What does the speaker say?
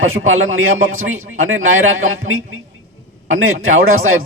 પશુપાલન નિયામક શ્રી અને નાયરા કંપની અને ચાવડા સાહેબ.